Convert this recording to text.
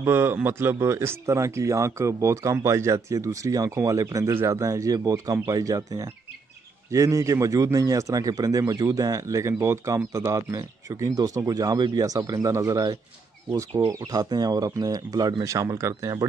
अब मतलब इस तरह की आंख बहुत कम पाई जाती है, दूसरी आंखों वाले परिंदे ज़्यादा हैं, ये बहुत कम पाई जाते हैं। ये नहीं कि मौजूद नहीं है, इस तरह के परिंदे मौजूद हैं, लेकिन बहुत कम तादाद में। शौकीन दोस्तों को जहाँ पे भी ऐसा परिंदा नज़र आए वो उसको उठाते हैं और अपने ब्लड में शामिल करते हैं।